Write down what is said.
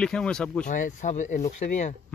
लिखे हुए सब कुछ? हाँ, सब नुस्खे भी हैं।